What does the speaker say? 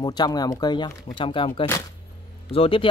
100.000 một cây nhá, 100k một cây. Rồi tiếp theo.